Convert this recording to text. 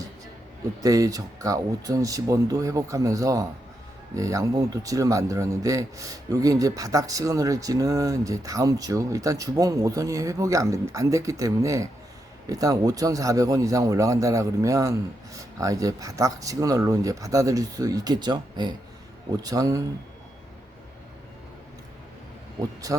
이때의 저가 5,010원도 회복하면서 이제 양봉 도치를 만들었는데, 요게 이제 바닥 시그널을 찌는 이제 다음 주 일단 주봉 5선이 회복이 안 됐기 때문에 일단 5,400원 이상 올라간다라 그러면 이제 바닥 시그널로 이제 받아들일 수 있겠죠. 예.